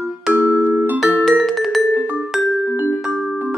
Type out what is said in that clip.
(no speech)